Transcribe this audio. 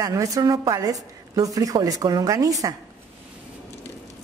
A nuestros nopales los frijoles con longaniza.